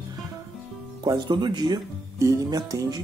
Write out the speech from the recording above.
Quase todo dia ele me atende.